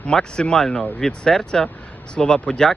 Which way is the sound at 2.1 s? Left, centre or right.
Left.